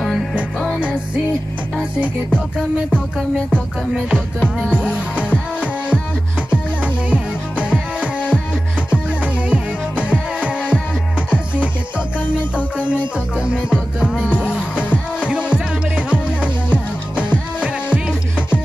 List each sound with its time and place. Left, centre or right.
0.7 s music: centre
4.4 s music: centre
6.5 s music: centre
12.5 s music: left
14.5 s music: centre
17.1 s music: centre